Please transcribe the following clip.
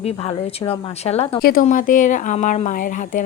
ভালো হয়েছিল মাশাআল্লাহ। তোমাদের আমার মায়ের হাতে।